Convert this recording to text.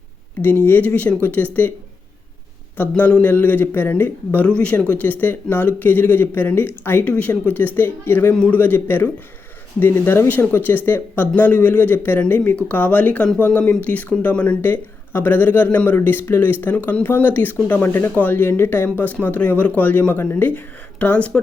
దీని ఏజ్ విషయానికి వచ్చేస్తే 14 నెలలుగా చెప్పారండి. బరువు విషయానికి వచ్చేస్తే 4 కేజీలుగా చెప్పారండి. హైట్ విషయానికి వచ్చేస్తే 23గా చెప్పారు. దీని ధర విషయానికి వచ్చేస్తే 14,000గా చెప్పారండి. మీకు కావాలి కన్ఫామ్గా మేము తీసుకుంటామనంటే ఆ బ్రదర్ గారి నెంబరు డిస్ప్లేలో ఇస్తాను. కన్ఫామ్గా తీసుకుంటామంటేనే కాల్ చేయండి. టైం పాస్ మాత్రం ఎవరు కాల్ చేయమాకండి. ట్రాన్స్పోర్ట్.